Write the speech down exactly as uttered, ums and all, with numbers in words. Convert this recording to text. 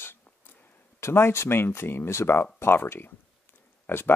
Tonight's main theme is about poverty. As